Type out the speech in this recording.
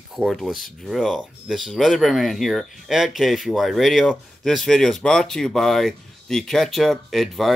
Cordless drill. This is Weatherman here at KFUI Radio. This video is brought to you by the Ketchup Advisory.